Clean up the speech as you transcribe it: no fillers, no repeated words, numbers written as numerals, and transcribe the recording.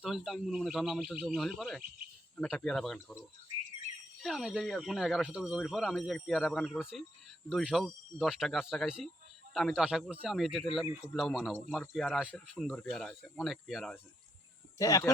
তাহলে তো আমি মনে মনে করলাম, আমি তো জমি হলে পরে আমি একটা পেয়ারা বাগান করবো। হ্যাঁ, আমি যে এখন 11 শতক জমির পর আমি যে পেয়ারা বাগান করেছি, 210টা গাছ লাগাইছি। তা আমি তো আশা করছি আমি এতে খুব লাভবান হবো। আমার পেয়ারা আছে, সুন্দর পেয়ারা আছে, অনেক পেয়ারা আছে। তো এখন।